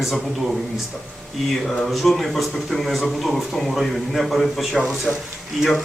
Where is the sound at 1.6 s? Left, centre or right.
Centre.